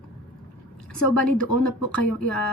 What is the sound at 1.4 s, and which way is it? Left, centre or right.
Speech, left.